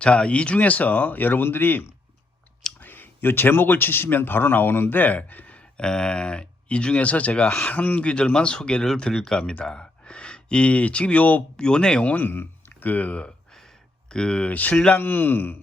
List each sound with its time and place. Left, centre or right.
0.0 s speech: centre; by 1.8 s left
2.8 s speech: left
5.7 s speech: centre; by 11.4 s left
11.5 s speech: centre
12.0 s speech: left
12.3 s speech: left; by 14.5 s centre
14.5 s speech: left